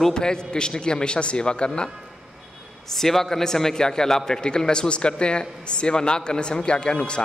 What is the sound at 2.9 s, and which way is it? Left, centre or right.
A man's voice, centre.